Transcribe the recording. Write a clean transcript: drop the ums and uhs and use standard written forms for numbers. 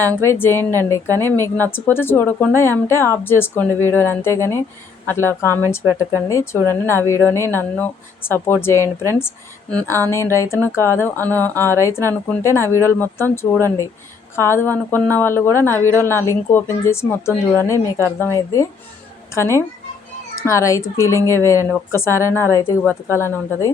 Encourage చేయండి అండి. కానీ మీకు నచ్చకపోతే చూడకుండా ఏమంటే ఆఫ్ చేసుకోండి వీడియోని, అంతేగాని అట్లా కామెంట్స్ పెట్టకండి. చూడండి నా వీడియోని, నన్ను సపోర్ట్ చేయండి ఫ్రెండ్స్. నేను రైతును కాదు రైతును అనుకుంటే నా వీడియోలు మొత్తం చూడండి. కాదు అనుకున్న వాళ్ళు కూడా నా వీడియోలు నా లింక్ ఓపెన్ చేసి మొత్తం చూడండి, మీకు అర్థమైద్ది. కానీ ఆ రైతు ఫీలింగే వేరండి. ఒక్కసారైనా ఆ రైతుకి బతకాలని ఉంటుంది.